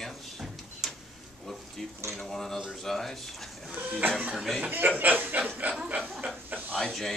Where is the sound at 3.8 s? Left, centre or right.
Right.